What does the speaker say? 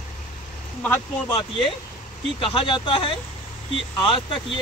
महत्वपूर्ण बात ये कि कहा जाता है कि आज तक ये।